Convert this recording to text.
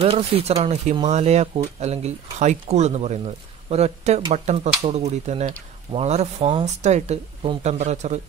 വേറൊരു ഫീച്ചറാണ് ഹിമാലയ കൂൾ അല്ലെങ്കിൽ ഹൈകൂൾ എന്ന് പറയുന്നത്. ഒരൊറ്റ ബട്ടൺ പ്രസ്സോട് കൂടി തന്നെ വളരെ ഫാസ്റ്റായിട്ട് റൂം ടെമ്പറേച്ചർ